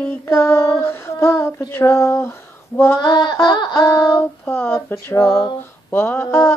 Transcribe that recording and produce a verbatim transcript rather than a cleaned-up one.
Go, Paw Patrol. Whoa, Paw Patrol. Whoa.